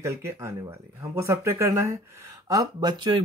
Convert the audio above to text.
निकल के आने वाली है। हमको सब्ट्रैक्ट करना है। अब बच्चों एक